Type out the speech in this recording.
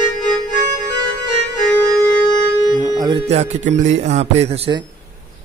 આવી રીતે આખી ટીમલી પ્લે થશે.